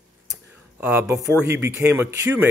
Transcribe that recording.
Before he became a cue